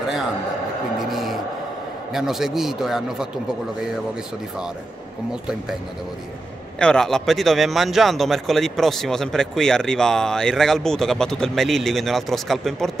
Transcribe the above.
Under, e quindi mi hanno seguito e hanno fatto un po' quello che io avevo chiesto di fare, con molto impegno devo dire. E ora l'appetito viene mangiando, mercoledì prossimo sempre qui arriva il Regalbuto che ha battuto il Melilli, quindi un altro scalpo importante.